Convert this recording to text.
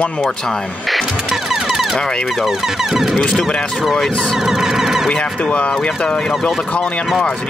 One more time. All right, here we go. You stupid asteroids. We have to, you know, build a colony on Mars, and